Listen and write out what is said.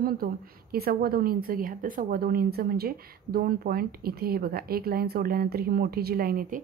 म्हणतो की 2.25 इंच घ्या, तर 2.25 इंच म्हणजे 2 पॉईंट इथे हे बघा, एक लाईन सोडल्यानंतर ही मोठी जी लाईन येते.